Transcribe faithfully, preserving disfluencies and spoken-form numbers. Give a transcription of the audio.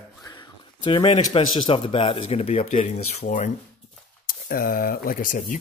So your main expense just off the bat is gonna be updating this flooring. Uh, like I said, you